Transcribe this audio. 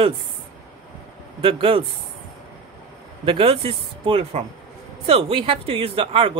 Girls. The girls. The girls is plural form. So we have to use the are.